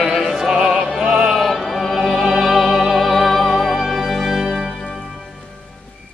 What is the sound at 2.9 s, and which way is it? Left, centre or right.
Music, centre.